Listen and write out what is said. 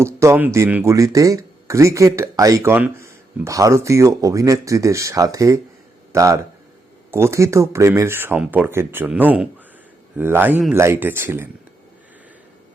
উত্তম দিনগুলিতে cricket icon ভারতীয় অভিনেত্রীদের সাথে তার কথিত প্রেমের সম্পর্কের জন্যও লাইমলাইটে ছিলেন।